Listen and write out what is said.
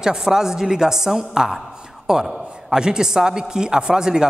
A frase de ligação A. Ora, a gente sabe que a frase de ligação